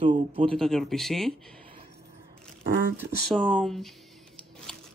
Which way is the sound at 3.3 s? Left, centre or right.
Centre.